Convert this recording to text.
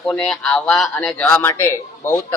લોકોને આવવા અને જવા માટે બહુ જ.